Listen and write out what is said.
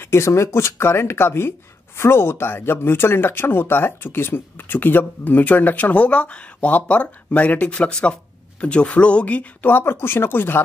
इसमें कुछ करंट का भी फ्लो होता है। जब म्यूचुअल इंडक्शन होता है, चूंकि जब म्यूचुअल इंडक्शन होगा वहां पर मैग्नेटिक फ्लक्स का जो फ्लो होगी तो वहां पर कुछ ना कुछ धारा।